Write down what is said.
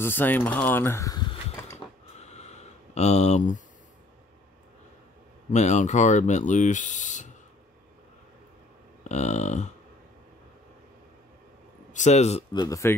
The same Han. Mint on card, mint loose. Says that the figure.